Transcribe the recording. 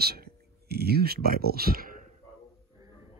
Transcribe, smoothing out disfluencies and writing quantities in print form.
Used Bibles.